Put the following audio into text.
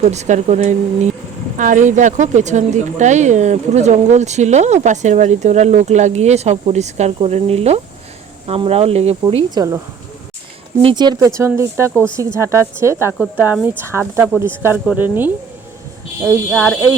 পরিষ্কার করে নিই। আর এই দেখো পেছন দিকটায় পুরো জঙ্গল ছিল, পাশের বাড়িতে ওরা লোক লাগিয়ে সব পরিষ্কার করে নিল। আমরাও লেগে পড়ি, চলো। নিচের পেছন দিকটা কৌশিক ঝাঁটাচ্ছে, তা করতে আমি ছাদটা পরিষ্কার করে নিই। এই আর এই।